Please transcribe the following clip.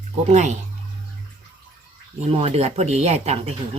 กบไง นี่หม้อเดือดพอดียายตั้งแต่หึง